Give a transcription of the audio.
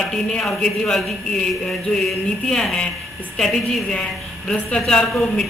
Party ने और केजरीवाल जी की जो नीतियां हैं, स्ट्रेटजीज हैं, भ्रष्टाचार को।